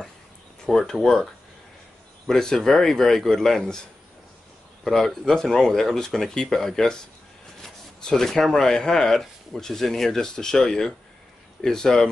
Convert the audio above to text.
For it to work. But it's a very, very good lens. But nothing wrong with it. I'm just going to keep it, I guess. So the camera I had, which is in here just to show you, is